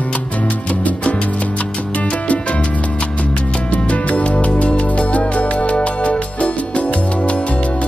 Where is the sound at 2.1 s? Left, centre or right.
Left.